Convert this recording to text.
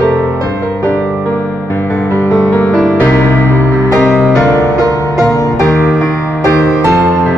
(no speech)